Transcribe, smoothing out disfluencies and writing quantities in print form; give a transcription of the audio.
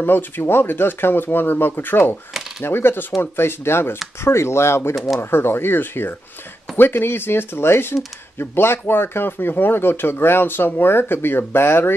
Remotes if you want, but it does come with one remote control. Now we've got this horn facing down, but it's pretty loud. We don't want to hurt our ears here. Quick and easy installation. Your black wire comes from your horn will go to a ground somewhere. It could be your battery.